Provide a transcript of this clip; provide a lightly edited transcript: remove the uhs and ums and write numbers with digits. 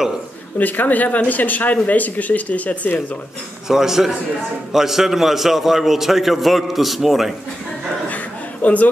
Und ich kann mich einfach nicht entscheiden, welche Geschichte ich erzählen soll. So I said to myself, "I will take a vote this morning." Und so